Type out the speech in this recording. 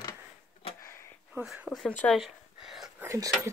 Look inside. Look inside.